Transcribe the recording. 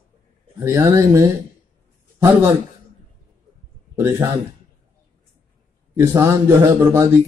हरियाणा में हर वर्ग परेशान है। किसान जो है बर्बादी।